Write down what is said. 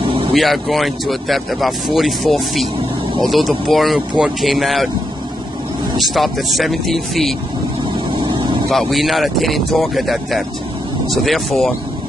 We are going to a depth about 44 feet. Although the boring report came out, we stopped at 17 feet, but we're not attaining torque at that depth. So therefore,